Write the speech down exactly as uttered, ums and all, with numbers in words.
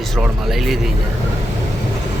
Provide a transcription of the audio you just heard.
રોડમાં લઈ લીધી છે.